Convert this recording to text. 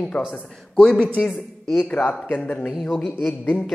Process है। कोई भी चीज एक रात के अंदर नहीं होगी, एक दिन के।